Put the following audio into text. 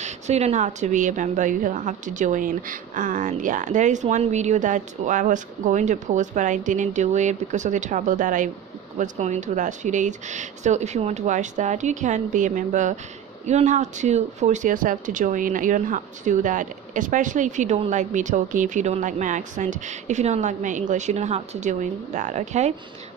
So you don't have to be a member, you don't have to join. And yeah, there is one video that I was going to post, but I didn't do it because of the trouble that I was going through last few days. So if you want to watch that, you can be a member. You don't have to force yourself to join. You don't have to do that, especially if you don't like me talking, if you don't like my accent, if you don't like my English, you don't have to join that, okay?